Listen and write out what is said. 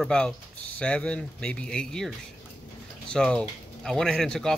About 7, maybe 8 years. So I went ahead and took off.